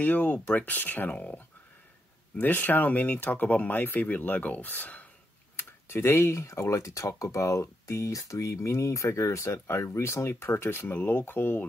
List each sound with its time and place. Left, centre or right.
0.0 s speech: left
5.6 s speech: left